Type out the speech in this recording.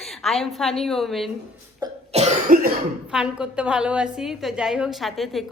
I am funny women, fun করতে ভালোবাসি। তো যাই হোক, সাথে থেকো।